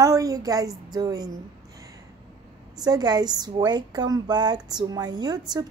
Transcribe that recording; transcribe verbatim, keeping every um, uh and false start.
How are you guys doing? So guys, welcome back to my YouTube.